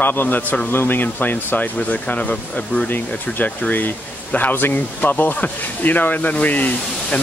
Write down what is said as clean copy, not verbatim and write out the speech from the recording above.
Problem that's sort of looming in plain sight with a kind of a brooding a trajectory, the housing bubble, and then we